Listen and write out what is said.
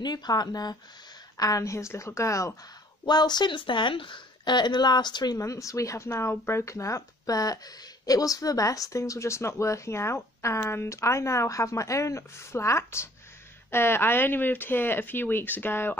New partner and his little girl. Well, since then, in the last 3 months, we have now broken up, but it was for the best. Things were just not working out, and I now have my own flat. I only moved here a few weeks ago.